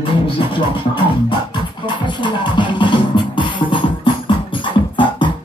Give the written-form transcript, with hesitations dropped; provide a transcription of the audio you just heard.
Music.com. Professional.